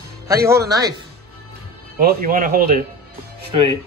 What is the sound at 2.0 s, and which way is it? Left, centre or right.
Speech, right.